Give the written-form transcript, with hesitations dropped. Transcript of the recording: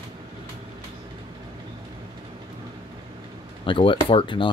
Like a wet fart can knock